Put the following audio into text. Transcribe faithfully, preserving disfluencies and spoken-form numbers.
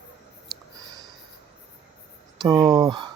তো।